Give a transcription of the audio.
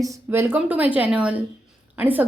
Welcome to my channel. आणि.